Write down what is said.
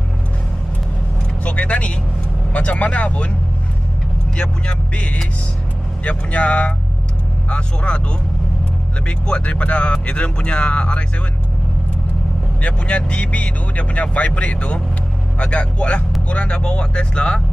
So kereta ni macam mana pun dia punya bass, dia punya suara tu lebih kuat daripada Adrian punya RX-7. Dia punya dB tu, dia punya vibrate tu agak kuat lah. Korang dah bawa Tesla.